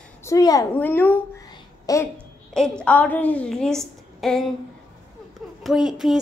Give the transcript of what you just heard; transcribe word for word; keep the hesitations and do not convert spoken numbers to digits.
So yeah, we know it it already released in P.